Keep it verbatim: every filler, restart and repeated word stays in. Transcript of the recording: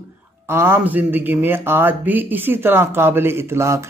आम ज़िंदगी में आज भी इसी तरह काबिल इतलाक़।